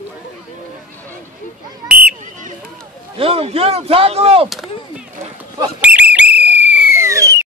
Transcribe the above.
Get him, get him, tackle him!